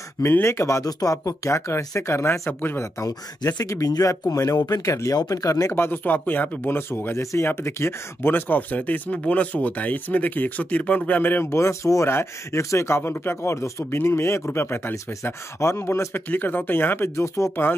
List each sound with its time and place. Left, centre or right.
0.2 s speech: left
3.5 s speech: left
5.7 s speech: left
11.5 s speech: left
16.3 s speech: left